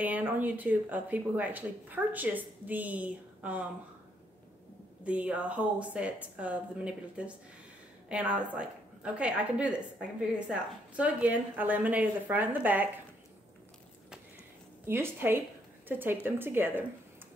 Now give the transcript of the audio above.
and on YouTube of people who actually purchased the whole set of the manipulatives. And I was like, okay, I can do this. I can figure this out. So again, I laminated the front and the back, used tape to tape them together.